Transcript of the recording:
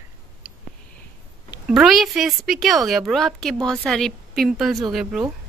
Bro ये face पे क्या हो गया ब्रो? आपके बहुत सारे पिंपल्स हो गए ब्रो।